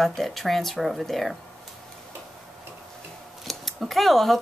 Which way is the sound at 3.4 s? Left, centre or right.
Centre.